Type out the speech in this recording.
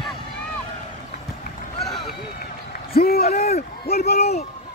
Joue, allez, prends le ballon.